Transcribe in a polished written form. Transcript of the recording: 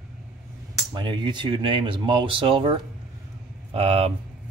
My new YouTube name is Mo Silver.